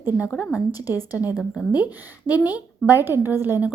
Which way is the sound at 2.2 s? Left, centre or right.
Left.